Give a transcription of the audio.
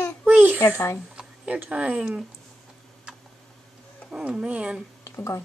Wee! Hair tying. Hair tying. Oh man. Keep on going.